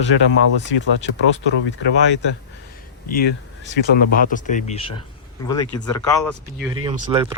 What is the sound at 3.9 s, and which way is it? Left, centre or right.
Speech, left.